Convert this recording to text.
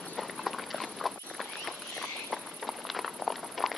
(no speech)